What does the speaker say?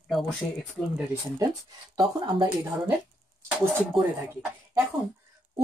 এটা অবশ্যই exclamatory sentence, তখন আমরা এই ধরনের কোশ্চেন করে থাকি। এখন।